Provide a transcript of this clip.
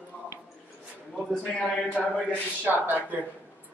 And we'll just hang out here until everybody gets a shot back there.